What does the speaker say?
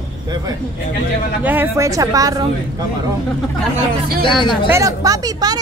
Se fue. Ya se fue Chaparro. Camarón. Pero papi, pare.